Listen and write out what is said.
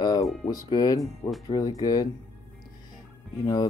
Was good, worked really good. You know,